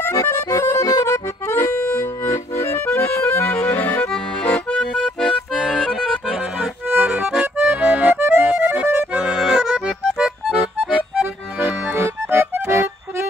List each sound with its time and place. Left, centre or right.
0.0 s accordion: left
1.5 s music: left
2.6 s accordion: left
3.7 s music: left
4.7 s accordion: centre
5.2 s accordion: centre
7.1 s music: centre
7.3 s accordion: centre
8.2 s music: right
8.5 s accordion: right; by 9.9 s centre
10.1 s music: right
12.0 s music: right